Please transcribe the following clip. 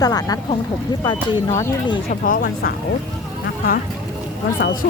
ตลาดนัดคลองถมที่ปราจีนเนาะที่มีเฉพาะวันเสาร์นะคะ วันเสาร์ช่วง